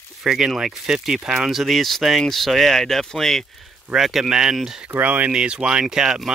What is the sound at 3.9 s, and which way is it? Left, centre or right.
Speech, centre.